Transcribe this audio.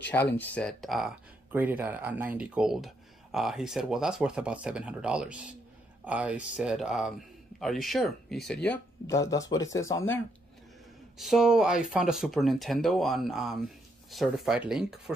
Challenge set, graded at 90 gold. He said, well, that's worth about $700. I said, are you sure? He said, yep, that's what it says on there. So I found a Super Nintendo on Certified Link for